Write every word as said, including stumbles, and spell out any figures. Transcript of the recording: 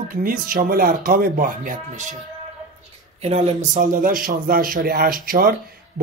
نیز شامل ارقام با اهمیت می‌شه. این حال مثال داده شانزده اعشاریه هشت چهار.